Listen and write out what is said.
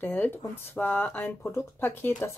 Und zwar ein Produktpaket, das